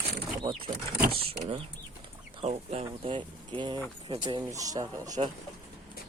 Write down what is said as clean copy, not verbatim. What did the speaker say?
Kapatıyorum şöyle. Tavuklar burada. Yine köpeğimiz işte arkadaşlar.